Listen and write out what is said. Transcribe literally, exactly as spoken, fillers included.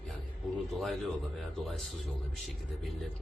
Yani bunu dolaylı yolla veya dolaysız yolla bir şekilde belli.